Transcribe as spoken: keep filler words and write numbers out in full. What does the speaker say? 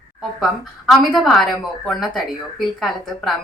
ഒപ്പം അമിതഭാരമോ പൊണ്ണത്തടിയോ പിൽക്കാലത്ത്.